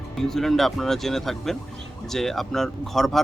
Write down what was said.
নিউজিল্যান্ডে আপনারা জেনে থাকবেন যে আপনার ঘর ভাড়া।